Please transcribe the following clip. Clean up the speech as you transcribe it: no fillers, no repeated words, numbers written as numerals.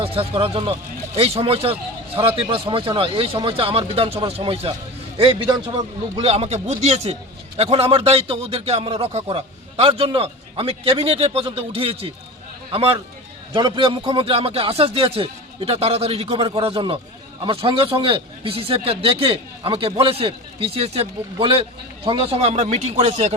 শেষ করার জন্য। এই সমস্যা সারা ত্রিপুরার সমস্যা নয়, এই সমস্যা আমার বিধানসভার সমস্যা। এই বিধানসভার লোকগুলি আমাকে ভোট দিয়েছে, এখন আমার দায়িত্ব ওদেরকে আমরা রক্ষা করা। তার জন্য আমি ক্যাবিনেটে পর্যন্ত উঠিয়েছি। আমার জনপ্রিয় মুখ্যমন্ত্রী আমাকে আশ্বাস দিয়েছে এটা তাড়াতাড়ি রিকভার করার জন্য। আমার সঙ্গে সঙ্গে পিসিসিএফকে দেখে আমাকে বলেছে, পিসিসিএফ বলে সঙ্গে সঙ্গে আমরা মিটিং করেছি এখানে।